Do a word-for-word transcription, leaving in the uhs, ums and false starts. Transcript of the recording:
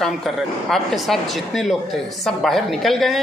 काम कर रहे थे, आपके साथ जितने लोग थे सब बाहर निकल गए हैं?